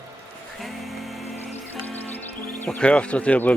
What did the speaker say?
Пока что тайпа.